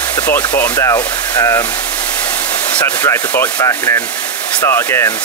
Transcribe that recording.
The bike bottomed out, so I had to drag the bike back and then start again.